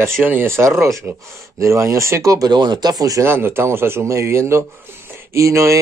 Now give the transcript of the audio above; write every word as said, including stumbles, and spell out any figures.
Y desarrollo del baño seco, pero bueno, está funcionando, estamos hace un mes viviendo y no es.